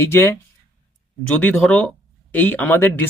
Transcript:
এই যে যদি ধরো এই আমাদের।